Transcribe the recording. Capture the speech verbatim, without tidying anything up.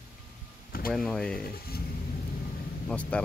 Bueno, eh, nos tardamos.